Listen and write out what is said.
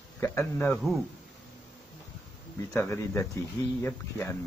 كأنه بتغريدته يبكي عن.